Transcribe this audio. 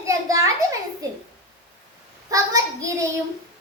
ഗാന്ധി മനസ്സിൽ ഭഗവത്ഗീതയും.